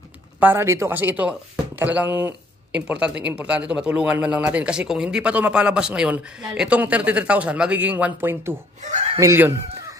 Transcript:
Para dito kasi ito talagang importante importante ito, matulungan man lang natin. Kasi kung hindi pa ito mapalabas ngayon, itong 33,000 magiging 1.2 million.